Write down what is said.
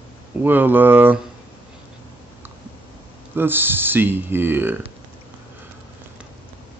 Well, let's see here.